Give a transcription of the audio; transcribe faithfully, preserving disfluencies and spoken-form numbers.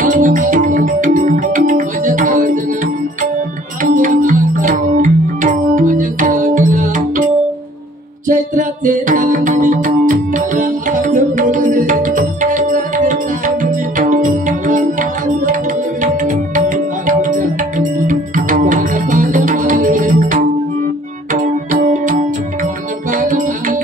माझ्या साजना, माझ्या साजना. चैत्राचे चांदणे मला आज बोलवे, चैत्राचे चांदणे मला आज बोलवे, आज. पार मालवे, पार.